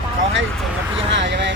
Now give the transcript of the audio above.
เขาให้ส่งวันที่ 5 ใช่ไหม